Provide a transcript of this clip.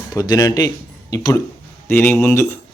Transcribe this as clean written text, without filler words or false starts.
పొద్దునంటే ఇప్పుడు దీనికి ముందు.